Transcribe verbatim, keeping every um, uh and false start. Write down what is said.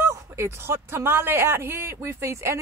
It's hot tamale out here with these energy.